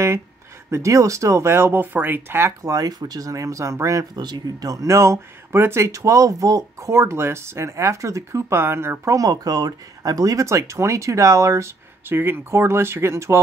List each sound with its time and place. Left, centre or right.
0.7 s speech: right
2.6 s speech: right
4.2 s speech: right
9.1 s speech: right